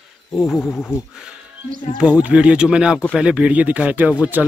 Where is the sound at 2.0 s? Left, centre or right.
Centre.